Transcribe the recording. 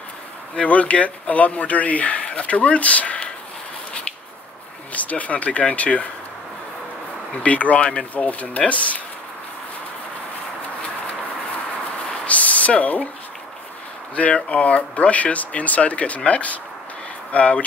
They will get a lot more dirty afterwards. There's definitely going to be grime involved in this. So there are brushes inside the KitchenMax, which